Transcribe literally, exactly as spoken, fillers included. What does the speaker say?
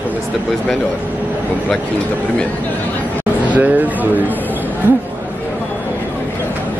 Pra ver se depois melhora. Vamos pra quinta primeiro. Jesus.